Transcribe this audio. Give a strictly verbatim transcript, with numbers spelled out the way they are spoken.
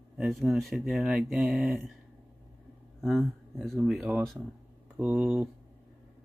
That's gonna sit there like that. Huh? That's gonna be awesome. Cool.